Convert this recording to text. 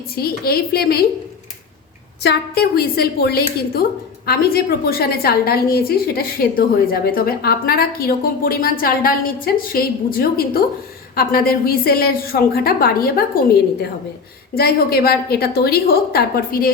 এই ফ্লেমেই 4টে হুইসেল পড়লেই কিন্তু আমি যে প্রপোর্শনে চাল ডাল নিয়েছি সেটা সেদ্ধ হয়ে যাবে। তবে আপনারা কীরকম পরিমাণ চাল ডাল নিচ্ছেন সেই বুঝেও কিন্তু আপনাদের হুইসেলের সংখ্যাটা বাড়িয়ে বা কমিয়ে নিতে হবে। যাই হোক, এবার এটা তৈরি হোক, তারপর ফিরে।